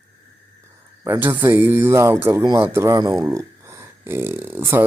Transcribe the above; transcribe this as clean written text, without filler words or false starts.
Pension സ്വീകരിക്കുന്ന ആൾക്കാർക്ക് മാത്രമാണ് ഉള്ളൂ.